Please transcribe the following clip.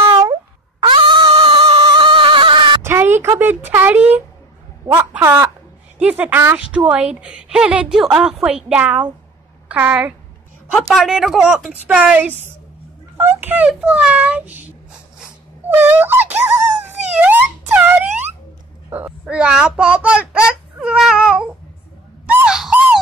Ah! Teddy, come in, Teddy. What, Pop? There's an asteroid headed to Earth right now. Okay. Pop, I need to go up in space. Okay, Flash. Well, I can see it, Teddy. Yeah, Pop, I think so. The whole